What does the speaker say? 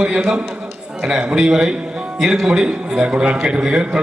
எண்ணம் என முடிவு வரை இருக்கும்படி நான் கேட்டுக்கொள்கிறேன்.